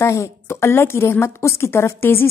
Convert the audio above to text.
है तो अल्लाह की रहमत उसकी तरफ तेजी।